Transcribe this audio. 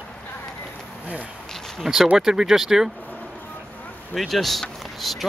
There. And so what did we just do? We just struck.